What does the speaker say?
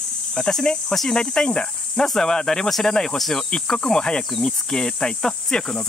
私ね、星になりたいんだ。NASA は誰も知らない星を一刻も早く見つけたいと強く望